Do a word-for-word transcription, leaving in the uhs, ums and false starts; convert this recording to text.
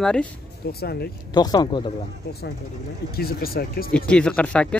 Nomeringiz? To'qsonlik. To'qson kodi bilan. To'qson kodi bilan ikki yuz qirq sakkiz. Ikki yuz qirq sakkiz.